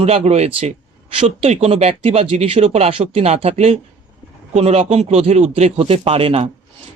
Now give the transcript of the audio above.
অনুরাগ রয়েছে। সত্যই কোনো ব্যক্তি বা জিনিসের উপর আসক্তি না থাকলে কোনো রকম ক্রোধের উদ্রেক হতে পারে না।